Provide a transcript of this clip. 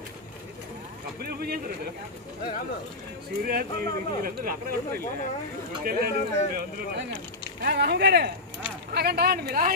Company open చేస్తారు. సూర్య వీళ్ళందరూ అక్కడ. రాము గారు ఆగండి, మీరు.